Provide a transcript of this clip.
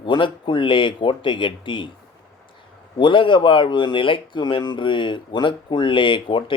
உனக்குள்ளே கோட்டை கட்டி, உலக வாழ்வு நிலைக்குமென்று உனக்குள்ளே கோட்டை.